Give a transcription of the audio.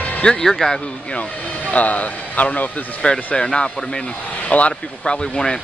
You're a guy who, I don't know if this is fair to say or not, but I mean, a lot of people probably wouldn't.